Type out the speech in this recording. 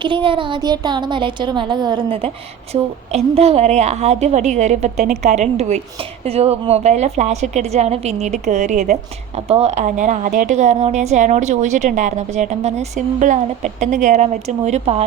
ഞാൻ ആദ്യമായിട്ടാണ് മലയാറ്റൂർ മല കയറുന്നത്. സോ എന്താ പറയുക, ആദ്യ പടി കയറിയപ്പോൾ തന്നെ കരണ്ട് പോയി. സോ മൊബൈലിലെ ഫ്ലാഷൊക്കെ അടിച്ചാണ് പിന്നീട് കയറിയത്. അപ്പോൾ ഞാൻ ആദ്യമായിട്ട് കയറുന്നതുകൊണ്ട് ഞാൻ ചേട്ടനോട് ചോദിച്ചിട്ടുണ്ടായിരുന്നു. അപ്പോൾ ചേട്ടൻ പറഞ്ഞു സിമ്പിളാണ്, പെട്ടെന്ന് കയറാൻ പറ്റും, ഒരു